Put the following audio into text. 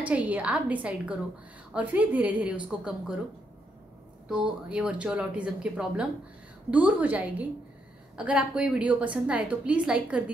चाहिए, आप डिसाइड करो और फिर धीरे धीरे उसको कम करो, तो ये वर्चुअल ऑटिज़्म की प्रॉब्लम दूर हो जाएगी। अगर आपको ये वीडियो पसंद आए तो प्लीज़ लाइक कर दीजिए।